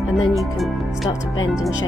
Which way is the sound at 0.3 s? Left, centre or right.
Centre.